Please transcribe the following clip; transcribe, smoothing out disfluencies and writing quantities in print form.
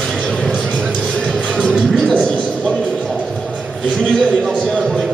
8-6, 3 minutes 30. Et je vous disais, les Lanciens pour les